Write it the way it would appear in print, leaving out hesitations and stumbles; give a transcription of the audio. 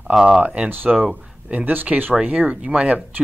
And so in this case right here, you might have two